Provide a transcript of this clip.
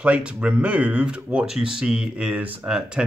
Plate removed, what you see is 10